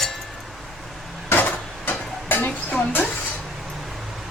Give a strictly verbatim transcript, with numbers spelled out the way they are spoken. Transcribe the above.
Next வந்து.